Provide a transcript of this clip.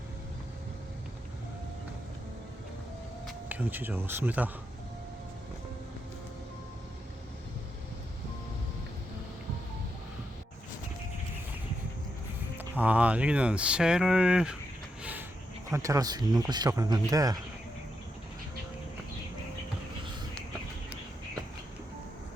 경치 좋습니다. 아, 여기는 새를 관찰할 수 있는 곳이라고 그러는데,